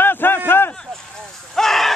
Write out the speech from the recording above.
Pass, pass, pass.